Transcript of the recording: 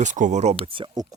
Обов'язково робиться.